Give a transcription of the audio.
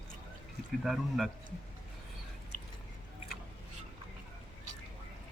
খেতে দারুণ লাগছে।